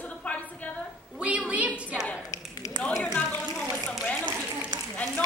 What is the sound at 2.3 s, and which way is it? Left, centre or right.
Tap, left.